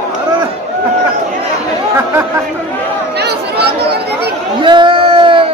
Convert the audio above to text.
चलो शुरुआत तो कर दी थी। ये।